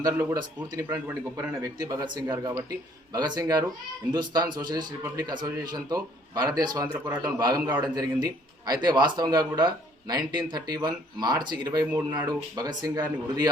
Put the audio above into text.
అందరిలో కూడా స్ఫూర్తి నింపినటువంటి గొప్పనైన వ్యక్తి భగత్ సింగ్ గారు. కాబట్టి భగత్ సింగ్ గారు హిందుస్థాన్ సోషలిస్ట్ రిపబ్లిక్ అసోసియేషన్తో భారతదేశ స్వాతంత్ర పోరాటంలో భాగం కావడం జరిగింది. అయితే వాస్తవంగా కూడా 1931 మార్చి 23 నాడు భగత్ సింగ్ గారిని ఉరిదీయాలి.